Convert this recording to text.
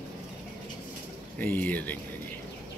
ये देखें जी।